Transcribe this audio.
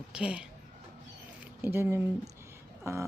이렇게 이제는.